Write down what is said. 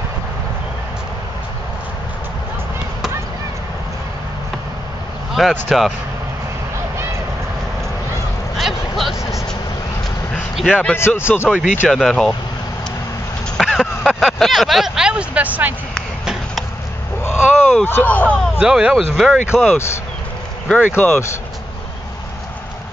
That's tough. I was the closest. Yeah, but still Zoe beat you on that hole. Yeah, but I was the best scientific. Whoa, so, Zoe, that was very close. Very close.